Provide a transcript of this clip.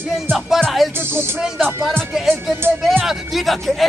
Para el que comprenda, para que el que me vea diga que